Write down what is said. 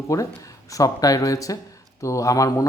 করে সবটাই রয়েছে। তো আমার মনে।